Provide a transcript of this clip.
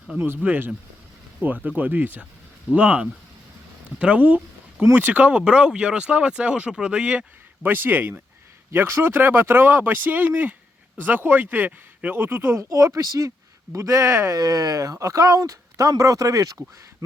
А ну, зближим. О, тако, дивіться. Лан. Траву, кому цікаво, брав в Ярослава цього, що продає басейни. Якщо треба трава, басейни, заходьте отут в описі, буде аккаунт, там брав травичку.